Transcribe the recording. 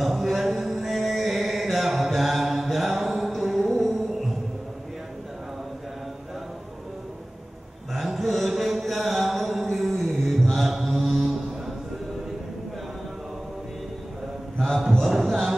Biến đạo tràng giáo chủ Bản sư Thích Ca Mâu Ni Phật. Thập phương.